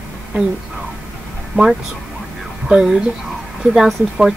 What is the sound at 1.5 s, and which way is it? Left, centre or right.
Speech, right.